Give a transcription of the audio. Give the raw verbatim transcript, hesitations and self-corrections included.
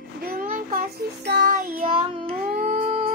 Dengan kasih sayangmu.